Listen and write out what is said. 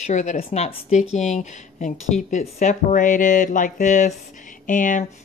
Sure that it's not sticking and keep it separated like this. And